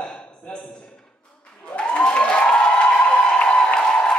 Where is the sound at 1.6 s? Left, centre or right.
Left.